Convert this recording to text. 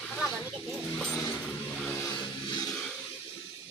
Pakla ba mi ke te.